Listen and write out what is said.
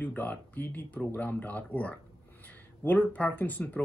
www.pdprogram.org. World Parkinson